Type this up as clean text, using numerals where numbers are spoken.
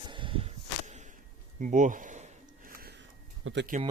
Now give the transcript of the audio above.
Бо отаким.